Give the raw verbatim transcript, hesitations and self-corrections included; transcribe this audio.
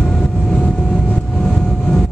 (no speech)